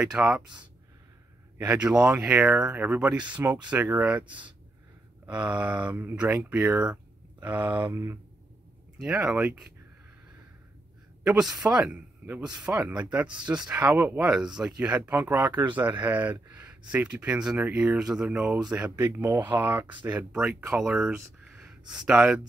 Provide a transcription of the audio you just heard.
Tops. You had your long hair. Everybody smoked cigarettes, drank beer. Yeah, like, it was fun. It was fun. Like, that's just how it was. Like, you had punk rockers that had safety pins in their ears or their nose. They had big mohawks. They had bright colors, studs.